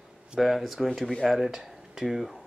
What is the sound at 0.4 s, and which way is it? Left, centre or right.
Speech, centre.